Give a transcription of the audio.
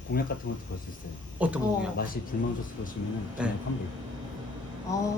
공약 같은 것도 걸 수 있어요. 어떤 공약? 맛이 불만족스러우시면은 네. 환불. 아.